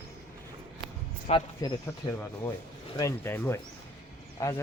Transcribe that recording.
સાત ફેરે ઠઠેરવાનું હોય, ત્રણ ટાઈમ હોય. આજ.